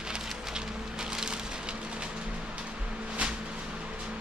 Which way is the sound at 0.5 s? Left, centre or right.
Centre.